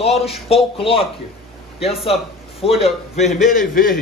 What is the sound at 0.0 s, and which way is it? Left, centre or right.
Speech, centre.